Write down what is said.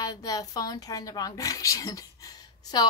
The phone turned the wrong direction. So